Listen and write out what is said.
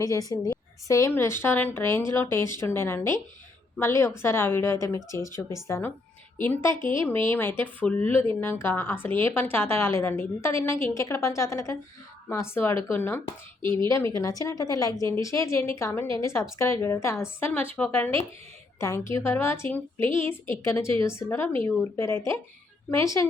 చేసింది. Same restaurant రేంజ్లో taste ఉండేనండి. మళ్ళీ ఒకసారి ఆ వీడియో అయితే మీకు చేసి చూపిస్తాను. ఇంతకీ మేమైతే ఫుల్ తిన్నాక అసలు ఏ పని చేత కాలేదండి. ఇంత తిన్నాక ఇంకెక్కడ పని చేతనైతే మస్తు పడుకున్నాం. ఈ వీడియో మీకు నచ్చినట్లయితే లైక్ చేయండి, షేర్ చేయండి, కామెంట్ చేయండి, సబ్స్క్రైబ్ చేయడం అయితే అస్సలు మర్చిపోకండి. Thank you for watching. Please ఎక్కడి నుంచి చూస్తున్నారో మీ ఊరి పేరు అయితే మెన్షన్.